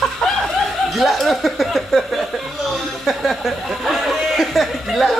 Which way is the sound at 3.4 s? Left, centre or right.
Centre.